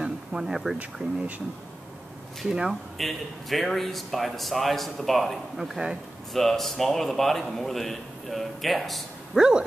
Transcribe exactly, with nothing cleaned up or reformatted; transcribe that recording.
One average cremation. Do you know? It varies by the size of the body. Okay. The smaller the body, the more the uh, gas. Really?